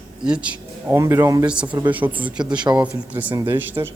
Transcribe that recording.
İç 11 11 05 32 dış hava filtresini değiştir.